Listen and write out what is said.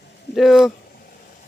ดู